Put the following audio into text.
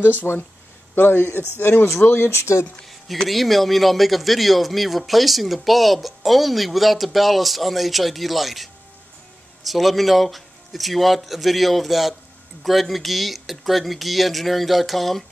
This one, but if anyone's really interested, you can email me and I'll make a video of me replacing the bulb only without the ballast on the HID light. So let me know if you want a video of that. Greg McGee at gregmcgeeengineering.com.